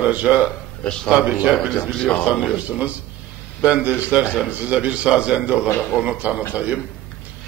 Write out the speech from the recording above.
Karaca, tabii ki hepiniz biliyor, tanıyorsunuz. Ben de isterseniz size bir sazende olarak onu tanıtayım.